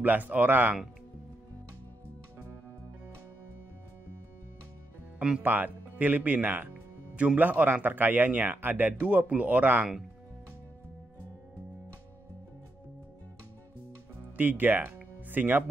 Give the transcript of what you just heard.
Orang. 4. Filipina. Jumlah orang terkayanya ada 20 orang. 3. Singapura.